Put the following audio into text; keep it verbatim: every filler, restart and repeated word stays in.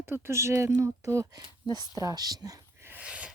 Тут уже, ну, то не страшно.